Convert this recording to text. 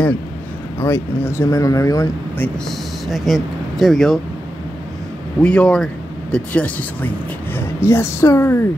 Alright, I'm gonna zoom in on everyone. Wait a second. There we go. We are the Justice League. Yes, sir!